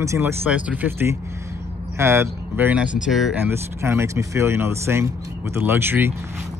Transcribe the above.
Lexus IS350 had very nice interior, and this kind of makes me feel, you know, the same with the luxury.